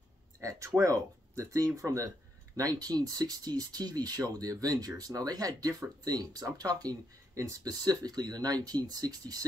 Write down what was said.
At 12, the theme from the 1960s TV show, The Avengers. Now, they had different themes. I'm talking in specifically the 1966